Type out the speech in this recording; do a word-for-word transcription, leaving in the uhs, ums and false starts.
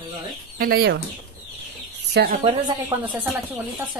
Ahí la llevo. O sea, acuérdense que cuando se hace la chibolita se